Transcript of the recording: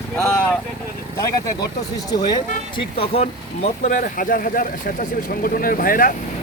জায়গাতে গর্ত সৃষ্টি হয়ে ঠিক তখন মতলবের হাজার হাজার স্বেচ্ছাসেবী সংগঠনের ভাইয়েরা।